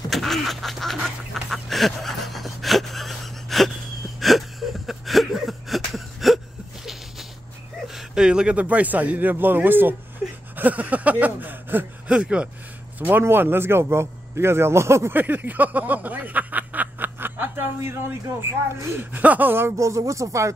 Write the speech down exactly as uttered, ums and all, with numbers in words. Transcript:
Hey, look at the bright side. You didn't blow the whistle. Hell no. Let's go. It's one one. Let's go, bro. You guys got a long way to go. Long way. I thought we'd only go five each. Oh, I blows the whistle five.